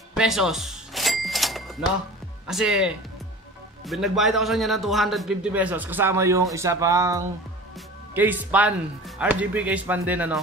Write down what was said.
Pesos. No? Kasi nagbayad ako sa kanya ng 250 pesos kasama yung isa pang case pan, RGB case pan din, ano.